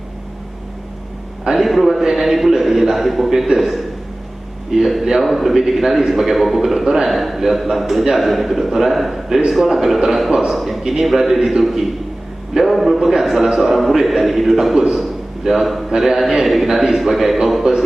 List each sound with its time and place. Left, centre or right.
1.5 s a man's voice: centre